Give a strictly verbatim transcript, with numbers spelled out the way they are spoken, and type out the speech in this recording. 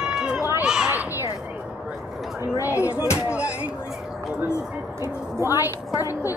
You're white right here. And red everywhere else. It's white, perfectly.